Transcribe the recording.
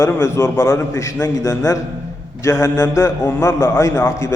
Ve zorbaların peşinden gidenler cehennemde onlarla aynı akıbet.